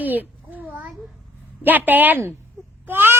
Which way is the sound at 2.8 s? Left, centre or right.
Right.